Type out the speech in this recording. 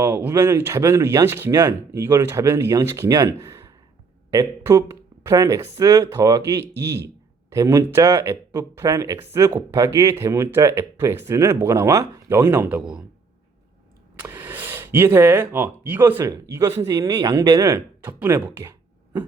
우변을 좌변으로 이항시키면, 이거를 좌변으로 이항시키면 f prime x 더하기 2 대문자 f prime x 곱하기 대문자 fx는 뭐가 나와? 0이 나온다고. 이해돼? 이것 선생님이 양변을 적분해 볼게. 응?